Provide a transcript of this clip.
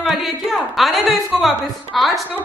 वाली है क्या? आने दो इसको वापस, आज तो।